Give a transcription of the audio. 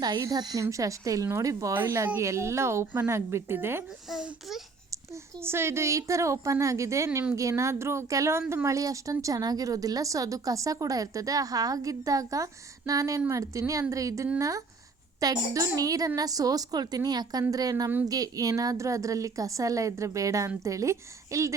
5-10 ನಿಮಿಷ ಅಷ್ಟೇ. ಇಲ್ಲಿ ನೋಡಿ, ಬಾಯ್ಲ್ ಆಗಿ ಎಲ್ಲ ಓಪನ್ ಆಗಿಬಿಟ್ಟಿದೆ. ಸೊ ಇದು ಈ ಥರ ಓಪನ್ ಆಗಿದೆ. ನಿಮ್ಗೇನಾದರೂ ಕೆಲವೊಂದು ಮಳಿ ಅಷ್ಟೊಂದು ಚೆನ್ನಾಗಿರೋದಿಲ್ಲ, ಸೊ ಅದು ಕಸ ಕೂಡ ಇರ್ತದೆ. ಹಾಗಿದ್ದಾಗ ನಾನೇನು ಮಾಡ್ತೀನಿ ಅಂದರೆ ಇದನ್ನು ತೆಗೆದು ನೀರನ್ನು ಸೋಸ್ಕೊಳ್ತೀನಿ. ಯಾಕಂದರೆ ನಮಗೆ ಏನಾದರೂ ಅದರಲ್ಲಿ ಕಸ ಎಲ್ಲ ಇದ್ದರೆ ಬೇಡ ಅಂತೇಳಿ. ಇಲ್ಲದೆ.